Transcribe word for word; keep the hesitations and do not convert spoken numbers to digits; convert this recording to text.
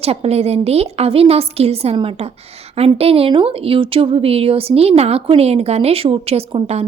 చెప్పలేదండి, అవి నా స్కిల్స్ అనమాట. అంటే నేను యూట్యూబ్ వీడియోస్ని నాకు నేనుగానే షూట్ చేసుకుంటాను.